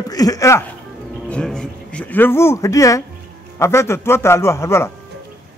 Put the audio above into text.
Là, je vous dis, hein, avec toi, ta loi là.